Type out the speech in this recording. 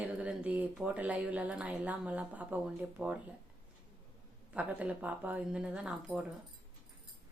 இருக்கிற இந்த போட்ட லைவ்லலாம் நான் எல்லாமெல்லாம் பாப்பா ஒன்றே போடலை. பக்கத்தில் பாப்பா இருந்துன்னு தான் நான் போடுவேன்.